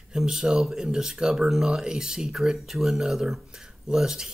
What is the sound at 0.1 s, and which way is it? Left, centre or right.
Speech, centre.